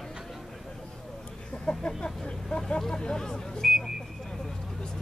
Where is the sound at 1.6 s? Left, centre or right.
Left.